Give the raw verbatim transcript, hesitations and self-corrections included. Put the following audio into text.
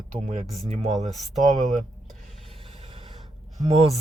Тому як знімали, ставили. Моз.